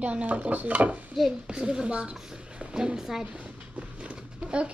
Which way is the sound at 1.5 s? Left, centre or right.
Right.